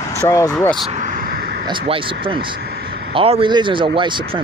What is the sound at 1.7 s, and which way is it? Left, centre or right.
Speech, right.